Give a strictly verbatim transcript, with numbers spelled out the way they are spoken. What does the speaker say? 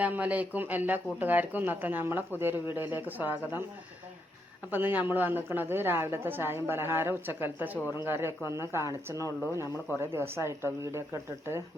അസ്സലാമലൈക്കും എല്ലാ കൂട്ടുകാർക്കും ഇന്നത്തെ നമ്മളെ പുതിയൊരു വീഡിയോയിലേക്ക് സ്വാഗതം. അപ്പം ഇന്ന് നമ്മൾ വന്നിരിക്കണത് രാവിലത്തെ ചായയും പലഹാരം ഉച്ചക്കലത്തെ ചോറും കറിയൊക്കെ ഒന്ന് കാണിച്ചെന്നുള്ളൂ. നമ്മൾ കുറേ ദിവസമായിട്ടോ വീഡിയോ ഒക്കെ ഇട്ടിട്ട്.